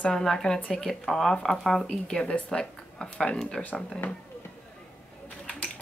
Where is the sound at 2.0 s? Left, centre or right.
Centre.